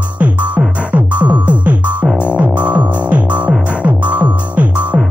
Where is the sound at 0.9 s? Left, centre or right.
Right.